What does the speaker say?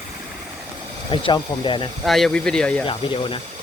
I jump from there นะ Yeah, we video, yeah. Yeah, video นะ.